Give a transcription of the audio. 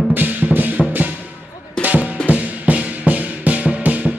(no speech)